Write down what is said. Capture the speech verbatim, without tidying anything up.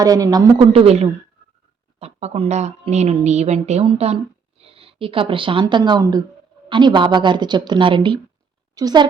అని నమ్ముకుంటూ వెళ్ళు. తప్పకుండా నేను నీ వెంటే ఉంటాను. ఇక ప్రశాంతంగా ఉండు అని బాబాగారితో చెప్తున్నారండి. చూసారు.